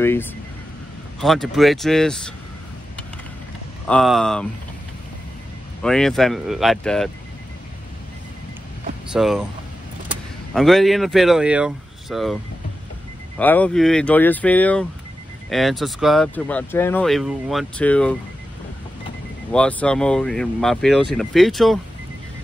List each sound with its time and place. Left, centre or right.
0.0 s speech: centre
3.8 s speech: centre
5.8 s speech: centre
9.1 s speech: centre
10.5 s speech: centre
13.4 s speech: centre
19.5 s speech: centre